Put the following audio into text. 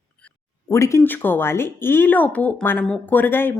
ఉడికించుకోవాలి. ఈలోపు మనము కూరగాయ.